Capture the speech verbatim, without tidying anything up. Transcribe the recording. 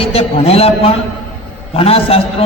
રીતે ભણેલા પણ ઘણા શાસ્ત્રો.